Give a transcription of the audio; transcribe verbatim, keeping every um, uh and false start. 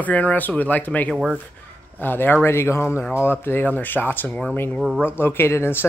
If you're interested, we'd like to make it work. Uh, they are ready to go home. They're all up to date on their shots and worming. We're located in